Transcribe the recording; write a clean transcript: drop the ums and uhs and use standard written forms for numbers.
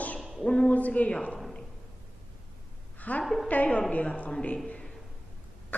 Uni o'ziga yoqimli. Har bitta ayolga yoqimli.